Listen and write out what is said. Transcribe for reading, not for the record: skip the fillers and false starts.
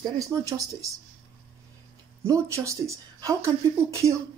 There is no justice. No justice. How can people kill?